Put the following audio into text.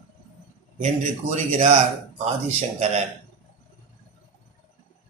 என்று கூறுகிறார் ஆதிசங்கரர்.